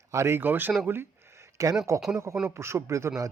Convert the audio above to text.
আর এই গবেষণাগুলি কেন কখনো কখনো প্রসব বেদনা